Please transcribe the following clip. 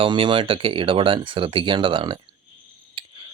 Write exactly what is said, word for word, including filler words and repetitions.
സൗമ്യമായിട്ടൊക്കെ ഇടപെടാൻ ശ്രദ്ധിക്കേണ്ടതാണ്.